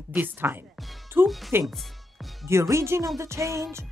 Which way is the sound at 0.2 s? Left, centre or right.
Right.